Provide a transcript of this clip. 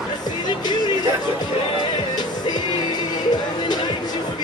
I see the beauty that you can't see. The night you.